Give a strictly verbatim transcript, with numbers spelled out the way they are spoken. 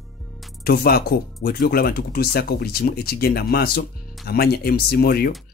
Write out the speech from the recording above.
Tovaako, wetuli okulaba ntukutuusako buli kimu ekigenda mu maaso. Amanya M C Morio.